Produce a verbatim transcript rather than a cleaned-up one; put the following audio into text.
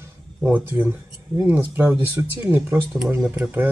От він. Він насправді суцільний, просто можна припаяти.